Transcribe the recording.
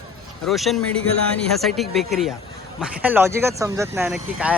Roshan medical आणि ह्यासाठी bakery आहे. मला लॉजिकच समजत नाही नक्की काय.